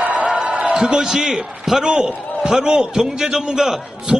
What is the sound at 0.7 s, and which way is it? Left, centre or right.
A man's voice, centre.